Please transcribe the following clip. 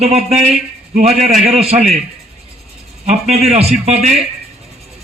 বন্দ্যোপাধ্যায় 2011 সালে আপনাদের আশীর্বাদে।